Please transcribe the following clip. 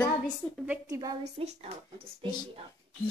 Barbies, weckt die Barbies nicht auf und das Baby auch nicht.